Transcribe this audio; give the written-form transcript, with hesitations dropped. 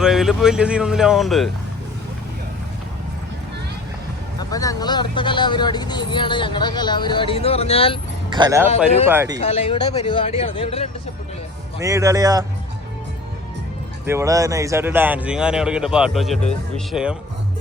ഡ്രൈവിൽ ഇപ്പൊ വലിയ സീനൊന്നും ഇല്ലാണ്ട്. അപ്പൊ ഞങ്ങള് അടുത്ത കലാപരിപാടിക്ക് നീങ്ങിയാണ്. ഞങ്ങളുടെ കലാപരിപാടി എന്ന് പറഞ്ഞാൽ കലാപരിപാടി, കലയുടെ പരിപാടിയാണ്. ഇവിടെ രണ്ട് സ്റ്റെപ്പ്. നീ ഇടളിയാ. ഇവിടെ നൈസായിട്ട് ഡാൻസിങ് കാര്യങ്ങളൊക്കെ ഇട്ട് പാട്ട് വെച്ചിട്ട് വിഷയം.